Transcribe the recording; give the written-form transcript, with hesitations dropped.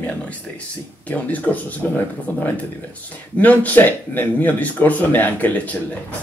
A noi stessi, che è un discorso secondo me profondamente diverso. Non c'è nel mio discorso neanche l'eccellenza.